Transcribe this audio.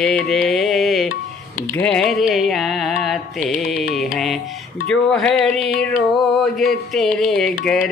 तेरे घर आते हैं, जो हरि रोज तेरे घर।